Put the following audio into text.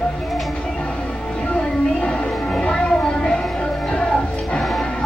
You and me, why you wanna make so tough?